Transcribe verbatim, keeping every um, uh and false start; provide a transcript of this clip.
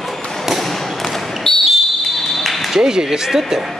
J J just stood there.